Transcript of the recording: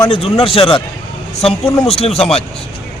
आणि जुन्नर शहरात संपूर्ण मुस्लिम समाज.